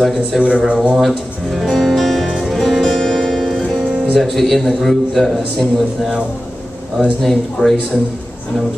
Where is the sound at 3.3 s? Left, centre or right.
Centre.